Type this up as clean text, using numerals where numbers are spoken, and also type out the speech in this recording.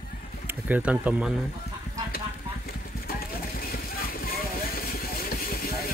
Aquí están tomando.